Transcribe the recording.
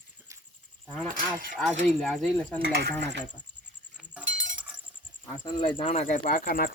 ધાણા આ જઈ લે, આ જઈ લે, સનલાઈ ધાણા કાપ્યા. આ સનલાઈ ધાણા કાપ્યા આખા નાખા.